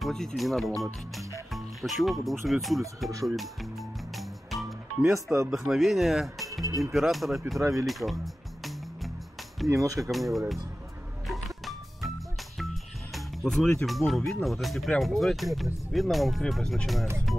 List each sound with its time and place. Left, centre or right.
0.0 s speech: centre
3.3 s music: centre
5.1 s speech: right
5.5 s speech: centre
9.7 s speech: right
10.1 s speech: centre
11.2 s music: centre
12.5 s speech: centre